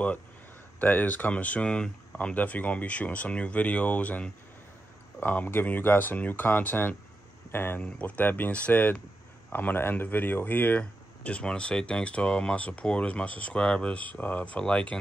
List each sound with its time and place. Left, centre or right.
0.7 s speech: left